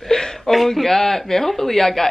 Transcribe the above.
Oh God, man. Hopefully y'all got